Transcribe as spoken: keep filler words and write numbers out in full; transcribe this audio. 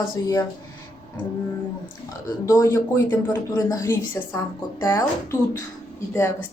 Показує, до якої температури нагрівся сам котел. Тут йде.